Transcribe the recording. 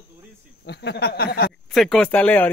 Se costalea ahorita.